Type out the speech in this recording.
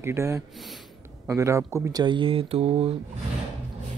है। अगर आपको भी चाहिए तो।